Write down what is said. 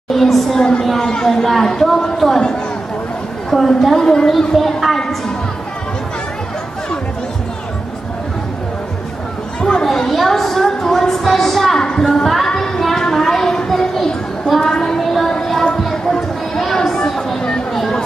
Să meargă la doctor. Contăm unii pe alții. Bună, eu sunt un stejar, probabil ne-am mai întâlnit. Oamenilor le-au plăcut mereu semnele mele.